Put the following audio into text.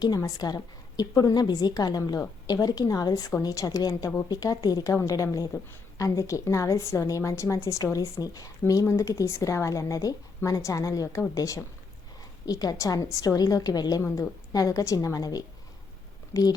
నమస్కారం. ఇప్పుడున్న బిజీ కాలంలో ఎవరికి నావెల్స్ కొని చదివేంత ఓపిక, తీరిక ఉండడం లేదు. అందుకే నావెల్స్లోనే మంచి మంచి స్టోరీస్ని మీ ముందుకు తీసుకురావాలన్నదే మన ఛానల్ యొక్క ఉద్దేశం. ఇక స్టోరీలోకి వెళ్లే ముందు నాదొక చిన్న మనవి. వీడియో.